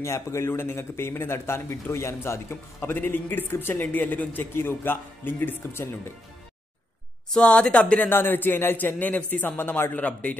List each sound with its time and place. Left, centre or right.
0.0 s a man's voice: left
0.5 s a man's voice: left
5.7 s speech: left
7.3 s speech: left
8.1 s a man's voice: left
8.7 s a man's voice: left
9.6 s a man's voice: left
9.9 s speech: left